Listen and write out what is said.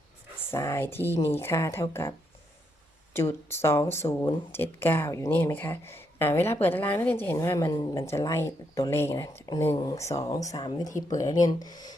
ไซน์ที่มีค่าเท่ากับ .2079 อยู่นี่เห็นไหมคะเวลาเปิดตารางนักเรียนจะเห็นว่ามันจะไล่ตัวเลขนะ1 2 3วิธีเปิดนักเรียน